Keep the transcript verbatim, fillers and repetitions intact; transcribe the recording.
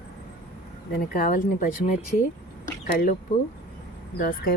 దానికి కావాల్సిన పచ్చిమిర్చి, కళ్ళుప్పు, దోసకాయ.